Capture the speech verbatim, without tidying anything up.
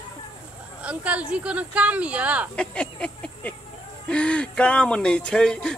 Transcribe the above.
Uncle जी कोनो काम यऽ? काम नहि छै।